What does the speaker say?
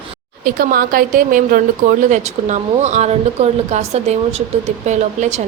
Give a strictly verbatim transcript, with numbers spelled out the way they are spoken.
ఇక మాకైతే మేము రెండు కోళ్ళు తెచ్చుకున్నాము. ఆ రెండు కోళ్ళు కాస్త దేవుడి చుట్టూ తిప్పే లోపలే.